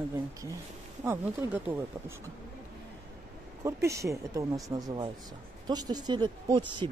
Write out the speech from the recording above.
Огоньки. А, внутри готовая подушка. Корпище это у нас называется. То, что стелят под себя.